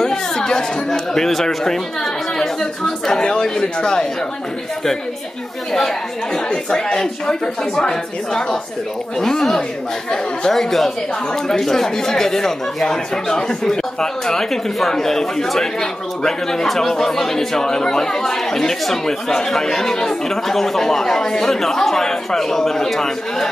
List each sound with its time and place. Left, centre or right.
0.0 s a man's voice: centre
5.7 s a man's voice: centre
9.2 s a man's voice: centre